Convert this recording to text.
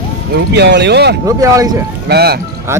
રૂપિયા વાળી હો. રૂપિયા વાળી છે. હા. હા.